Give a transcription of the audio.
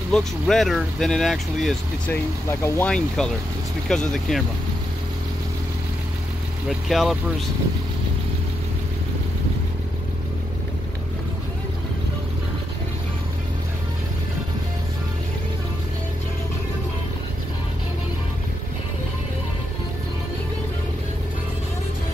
It looks redder than it actually is. It's like a wine color. It's because of the camera. Red calipers.